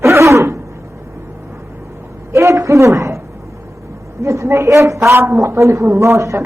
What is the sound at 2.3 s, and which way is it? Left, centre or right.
Speech, right.